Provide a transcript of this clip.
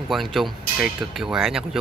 Quang Trung, cây cực kỳ khỏe nha cô chú.